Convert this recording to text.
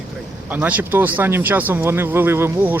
А начебто останнім часом вони ввели вимогу,